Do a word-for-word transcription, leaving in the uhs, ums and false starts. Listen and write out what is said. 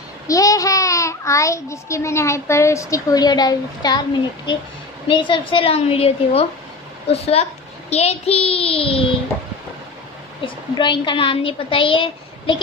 ये है आई जिसकी मैंने hyper stick video डाली चार मिनट की, मेरी सबसे लॉन्ग वीडियो थी वो उस वक्त। ये थी, इस ड्राइंग का नाम नहीं पता ये, लेकिन।